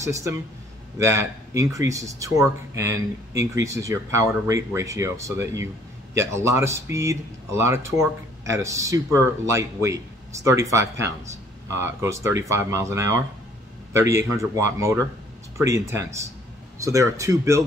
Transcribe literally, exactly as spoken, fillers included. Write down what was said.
System that increases torque and increases your power to weight ratio so that you get a lot of speed, a lot of torque at a super light weight. It's thirty-five pounds. Uh, it goes thirty-five miles an hour, thirty-eight hundred watt motor. It's pretty intense. So there are two build